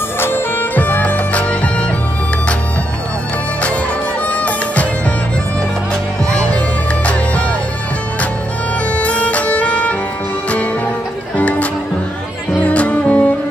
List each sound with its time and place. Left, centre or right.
0.2 s music: left
4.3 s music: centre
8.9 s music: centre
11.3 s music: left